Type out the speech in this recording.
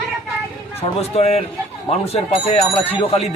সর্বস্তরের মানুষের পাশে আমরা চিরকালই।